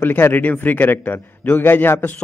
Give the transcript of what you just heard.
लिखा है redeem free character, जो कि गाइज यहाँ पे।